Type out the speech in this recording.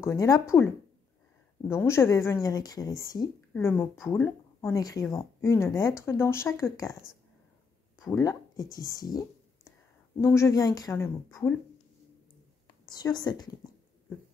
Connais la poule. Donc je vais venir écrire ici le mot poule en écrivant une lettre dans chaque case. Poule est ici. Donc je viens écrire le mot poule sur cette ligne. Le